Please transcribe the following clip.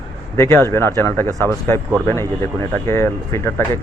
দেখে আসবেন আর চ্যানেলটাকে সাবস্ক্রাইব করবেন। এই যে দেখুন, এটাকে ফিল্টারটাকে।